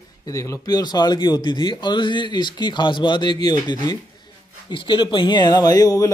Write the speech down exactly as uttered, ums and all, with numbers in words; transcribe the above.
ये देख लो, प्योर साल की होती थी। और इसकी खास बात एक ये होती थी, इसके जो पहिए हैं ना भाई, वो भी।